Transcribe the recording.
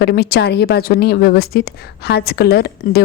तर मी चारही बाजूनी व्यवस्थित हाच कलर.